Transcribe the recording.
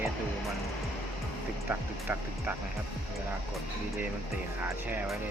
ดูมัน ตึกตักตึกตักตึกตักนะครับ เวลากดรีเลย์มันเตะขาแช่ไว้เลย